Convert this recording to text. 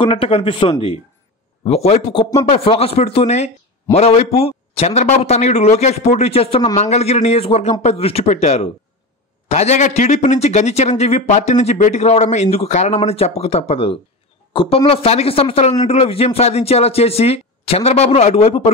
ఉన్నట్టు కనిపిస్తోంది. ఒకవైపు కుప్పంపై ఫోకస్ పెడుతూనే మరోవైపు చంద్రబాబు తనయుడు లోకేష్ పోటీ చేస్తున్న మంగళగిరి నియోజకవర్గంపై దృష్టి పెట్టారు. తాజాగా టీడీపీ నుంచి గంజి చిరంజీవి పార్టీ నుంచి బయటికి రావడమే ఇందుకు కారణమని చెప్పక తప్పదు. కుప్పంలో స్థానిక సంస్థలన్నింటిలో విజయం సాధించేలా చేసి చంద్రబాబును అటువైపు